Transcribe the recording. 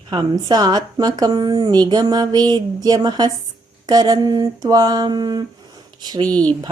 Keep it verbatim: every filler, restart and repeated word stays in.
ಹಂಸಾತ್ಮಕಂ ನಿಗಮವೇದ್ಯಮಹಸ್ಕರಂ ತ್ವಾಂ. ಶ್ರೀ.